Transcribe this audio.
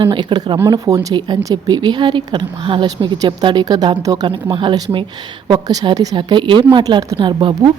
నన్ను ఇక్కడికి రమ్మని ఫోన్ చేయి అని చెప్పి విహారీ కనక మహాలక్ష్మికి చెప్తాడు. ఇక దాంతో కనక మహాలక్ష్మి ఒక్కసారి శాఖ ఏం మాట్లాడుతున్నారు బాబు?